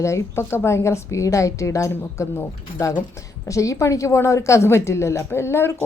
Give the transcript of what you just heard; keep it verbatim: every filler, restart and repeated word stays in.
ഇപ്പൊക്കെ ഭയങ്കര സ്പീഡായിട്ട് ഇടാനും ഒക്കെ നോ ഇതാകും. പക്ഷേ ഈ പണിക്ക് പോണവർക്ക് അത് പറ്റില്ലല്ലോ. അപ്പോൾ എല്ലാവർക്കും.